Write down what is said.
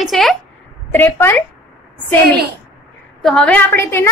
છે 53 સેમી. તો હવે આપણે તેના